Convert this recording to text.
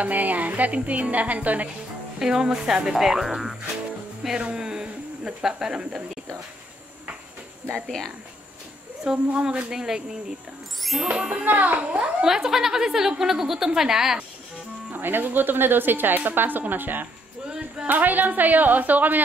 Kami yan. Dating tindahan to. Ayoko magsabi pero merong nagpaparamdam dito. Dati ah. So mukhang maganda yung lightning dito. Nagugutom na ako. Pumasok ka na kasi sa loob kung nagugutom ka na. Okay, nagugutom na daw si Chai. Papasok na siya. Okay lang sa'yo. So kami.